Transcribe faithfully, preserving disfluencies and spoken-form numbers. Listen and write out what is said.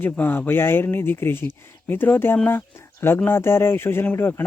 ભૈયા આહિરની દીકરી છે. મિત્રો, તેમના લગ્ન અત્યારે સોશિયલ મીડિયા પર ઘણા.